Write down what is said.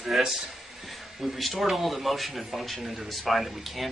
This. We've restored all the motion and function into the spine that we can.